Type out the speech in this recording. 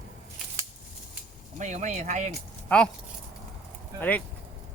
ไม่ไม่ทายเอง เอา อเล็ก